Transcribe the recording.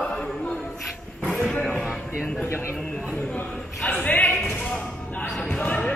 Yan yung inom.